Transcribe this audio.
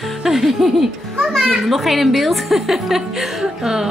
Mama. Er nog geen in beeld. Oh.